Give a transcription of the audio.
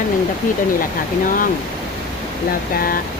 1 ทัพพีตัวนี้แหละค่ะพี่น้อง แล้วก็